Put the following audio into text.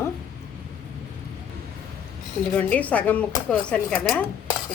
ఇదిగోండి, సగం ముక్క కోసాను కదా.